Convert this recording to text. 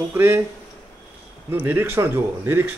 છોકરીનું નિરીક્ષણ જુઓ, નિરીક્ષણ.